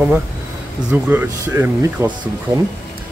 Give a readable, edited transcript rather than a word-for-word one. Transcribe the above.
Suche ich im Migros zu bekommen.